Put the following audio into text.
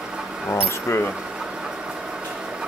Wrong screw.